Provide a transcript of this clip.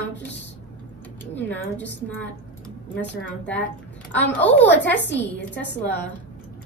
Just, you know, just not mess around with that. Oh, a Tessie, a Tesla.